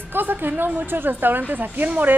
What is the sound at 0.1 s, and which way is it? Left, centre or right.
A woman's voice, right.